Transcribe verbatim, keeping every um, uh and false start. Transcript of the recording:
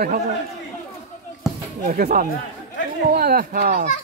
Cái sàn. Không có là.